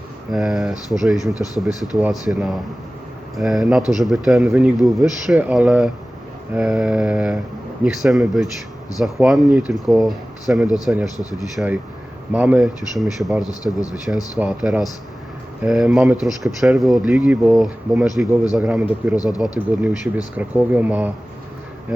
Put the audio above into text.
Stworzyliśmy też sobie sytuację na to, żeby ten wynik był wyższy, ale nie chcemy być zachłanni, tylko chcemy doceniać to, co dzisiaj mamy. Cieszymy się bardzo z tego zwycięstwa, a teraz mamy troszkę przerwy od ligi, bo mecz ligowy zagramy dopiero za 2 tygodnie u siebie z Cracovią, a